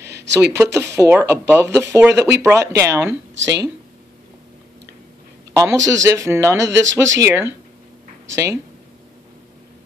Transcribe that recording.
So we put the 4 above the 4 that we brought down, see? Almost as if none of this was here, see?